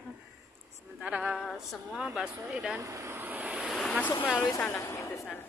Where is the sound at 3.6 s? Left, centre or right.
Centre.